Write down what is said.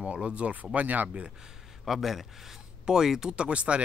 Lo zolfo bagnabile, va bene. Poi tutta quest'area.